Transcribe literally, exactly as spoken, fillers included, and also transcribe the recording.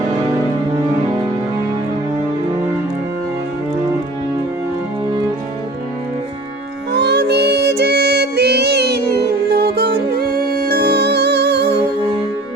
আমি যে দীন গণ্য।